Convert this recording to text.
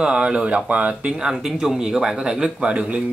lười đọc tiếng Anh, tiếng Trung gì, các bạn có thể click vào đường link.